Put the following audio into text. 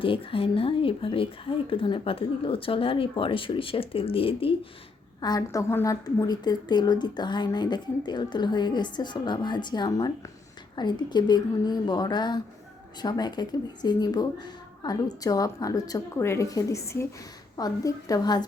দিয়ে খায় না, এভাবে খায়। একটু ধনে পাতা দিলেও চলে। আর এই পরে সরিষার তেল দিয়ে দিই, আর তখন আর মুড়িতে তেলও দিতে হয় না। দেখেন তেল তেল হয়ে গেছে ছোলা ভাজি আমার। আর এদিকে বেগুনি বড়া সব এক একে ভেজে নিব। আলুর চপ করে রেখে দিচ্ছি, অর্ধেকটা ভাজ।